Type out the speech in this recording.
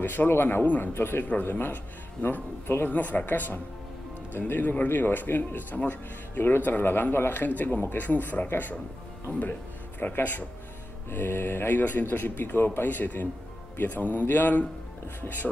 Solo gana uno, entonces los demás, no, todos no fracasan. ¿Entendéis lo que os digo? Es que estamos, yo creo, trasladando a la gente como que es un fracaso, ¿no? Hombre, fracaso. Hay 200 y pico países que empieza un mundial, solo.